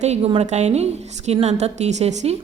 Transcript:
ఈ గుమ్మడికాయని స్కిన్ అంతా తీసేసి.